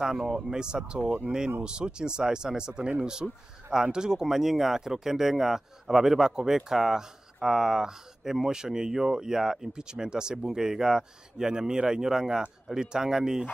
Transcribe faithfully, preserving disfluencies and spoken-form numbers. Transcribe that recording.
Isano na isato nenusu, chinsa isano na isato nenusu. uh, ntochi gokomanyia ng'a kero kende ng'a ababere bakobeka uh, emotion eyo ya impeachment ase ebunge iga ya Nyamira. Inyora ng'a ritang'ani.